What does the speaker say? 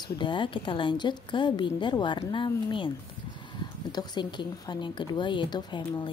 Sudah, kita lanjut ke binder warna mint. Untuk sinking fund yang kedua yaitu family.